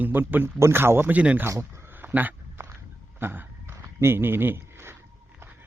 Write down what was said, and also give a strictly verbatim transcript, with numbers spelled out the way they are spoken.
บนบนบนเขาครับไม่ใช่เนินเขา นะ อ่า นี่นี่นี่